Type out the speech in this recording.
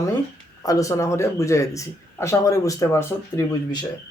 আমি আলোচনা করে বুঝাইয়া দিছি। আশা করি বুঝতে পারছো ত্রিভুজ বিষয়ে।